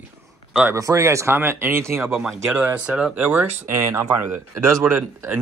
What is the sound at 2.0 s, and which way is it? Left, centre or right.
Speech, centre.